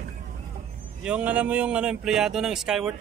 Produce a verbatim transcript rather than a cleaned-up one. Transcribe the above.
Yung alam mo yung ano, empleyado ng Skyworth.